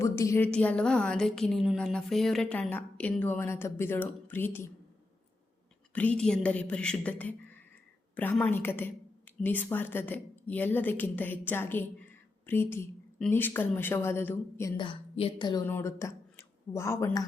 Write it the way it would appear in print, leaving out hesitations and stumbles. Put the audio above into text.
ಬುದ್ಧಿ ಹೇಳ್ತೀಯಲ್ವಾ, ಅದಕ್ಕೆ ನೀನು ನನ್ನ ಫೇವರೇಟ್ ಅಣ್ಣ ಎಂದು ಅವನ ತಬ್ಬಿದಳು. ಪ್ರೀತಿ ಪ್ರೀತಿ ಎಂದರೆ ಪರಿಶುದ್ಧತೆ, ಪ್ರಾಮಾಣಿಕತೆ, ನಿಸ್ವಾರ್ಥತೆ, ಎಲ್ಲದಕ್ಕಿಂತ ಹೆಚ್ಚಾಗಿ ಪ್ರೀತಿ ನಿಷ್ಕಲ್ಮಶವಾದದು ಎಂದ ಎತ್ತಲು ನೋಡುತ್ತಾ. ವಾವ್ ಅಣ್ಣ.